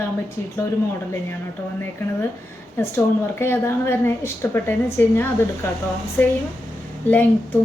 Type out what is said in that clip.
പറ്റിയിട്ടുള്ള ഒരു മോഡൽ തന്നെയാണ് കേട്ടോ വന്നേക്കണത്. സ്റ്റോൺ വർക്ക് ഏതാണ് വരുന്നത് ഇഷ്ടപ്പെട്ടതെന്ന് വെച്ച് കഴിഞ്ഞാൽ അത് എടുക്കാം കേട്ടോ. സെയിം ലെങ്ത്തും.